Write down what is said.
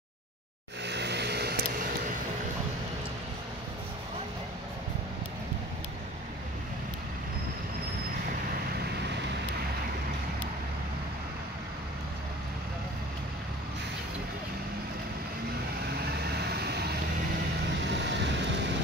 (no speech)